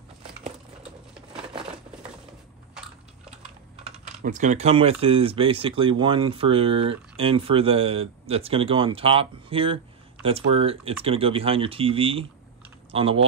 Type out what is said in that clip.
What it's going to come with is basically one for end for the that's going to go on top here. That's where it's going to go behind your TV on the wall.